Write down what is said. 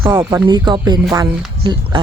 ก็วันนี้ก็เป็นวัน